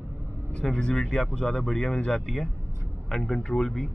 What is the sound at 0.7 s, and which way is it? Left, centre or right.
Speech, centre.